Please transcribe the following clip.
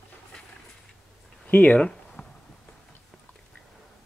Here.